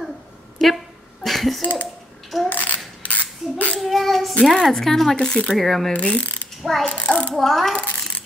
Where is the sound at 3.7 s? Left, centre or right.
Centre.